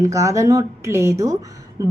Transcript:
కాదనట్లేదు.